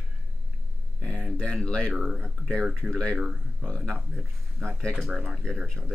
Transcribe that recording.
And then later, a day or two later, well, it's not taking very long to get here, so.